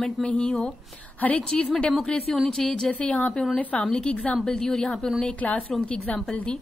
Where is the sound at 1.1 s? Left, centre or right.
Left.